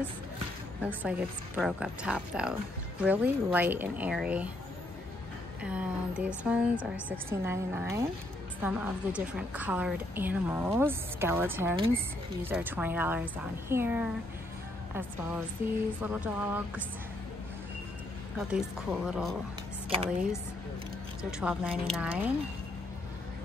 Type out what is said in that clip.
Looks like it's broke up top though. Really light and airy. And these ones are $16.99. Some of the different colored animals, skeletons. These are $20 down here, as well as these little dogs. Got these cool little skellies. These are $12.99.